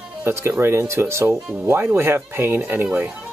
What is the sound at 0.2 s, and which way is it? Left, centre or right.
Speech, right.